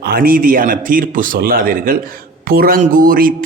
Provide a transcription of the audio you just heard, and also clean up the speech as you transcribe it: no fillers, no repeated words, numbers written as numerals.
அநீதியான தீர்ப்பு சொல்லாதீர்கள். புறங்கூறி.